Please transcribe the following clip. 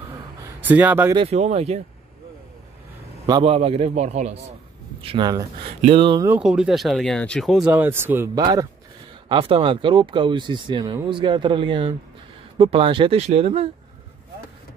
Sizga обогрев yo'qmi, aka? Лобовой обогрев bor xolos. Tushunarli. Linoleum коврик tashlangan, чехол заводской bar, avtomat коробка, u sistema o'zgartirilgan. Bu planshet ishlaydimi?